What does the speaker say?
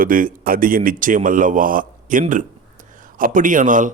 அதிக நிச்சயம் அல்லவா என்று. அப்படியானால்